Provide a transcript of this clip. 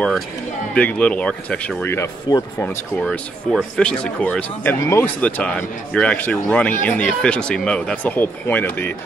Big.LITTLE architecture where you have 4 performance cores, 4 efficiency cores, and most of the time you're actually running in the efficiency mode. That's the whole point of the